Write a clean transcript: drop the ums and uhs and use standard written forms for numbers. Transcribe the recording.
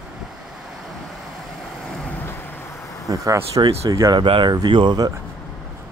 Across the street so you got a better view of it.